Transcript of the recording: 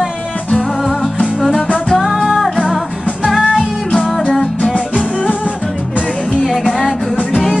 へとこの心舞い戻ってゆく。無理に描く。